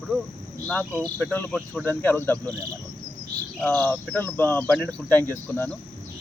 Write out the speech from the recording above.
ఇప్పుడు నాకు పెట్రోల్ కొట్టుకోవడానికి ఆ రోజు డబ్బులు ఉన్నాయి అన్నమాట. పెట్రోల్ బండిని ఫుల్ ట్యాంక్ చేసుకున్నాను.